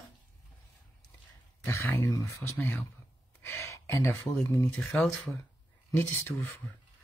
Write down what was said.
Daar gaan jullie me vast mee helpen. En daar voelde ik me niet te groot voor, niet te stoer voor.